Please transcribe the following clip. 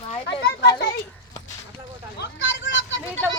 ఒక్కరు కూడా.